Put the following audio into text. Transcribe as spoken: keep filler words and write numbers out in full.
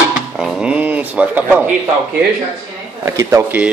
Hum, isso vai ficar bom. Aqui tá o queijo. Aqui tá o queijo.